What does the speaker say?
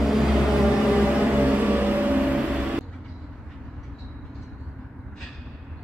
(no speech)